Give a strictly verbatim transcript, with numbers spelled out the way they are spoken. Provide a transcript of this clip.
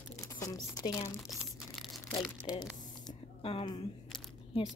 Some stamps like this. Um, here's